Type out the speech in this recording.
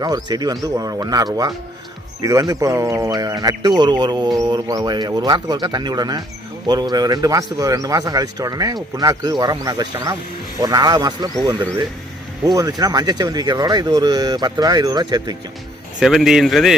ஒரு செடி வந்து 1.5 ரூபா. இது வந்து இப்போ நட்டு ஒரு ஒரு ஒரு ஒரு வாரத்துக்கு ஒருக்கா தண்ணி விடணும். ஒரு ஒரு 2 மாதத்துக்கு 2 மாதம் கழிச்சிட்ட உடனே புண்ணாக்கு உரம் புண்ணாக்கு வச்சிட்டோம்னா ஒரு 4வது மாதத்தில் பூ வந்துடுது. பூ வந்துச்சுன்னா மஞ்சள் செவந்தி விற்கிறதோட இது ஒரு 10 ரூபா 20 ரூபா சேர்த்து விற்கும். செவந்தின்றது.